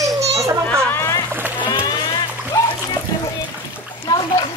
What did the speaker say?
Asa man ka?